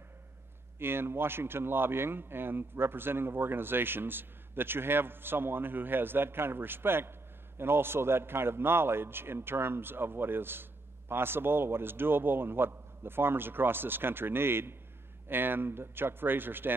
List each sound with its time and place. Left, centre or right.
0.7 s a man's voice: right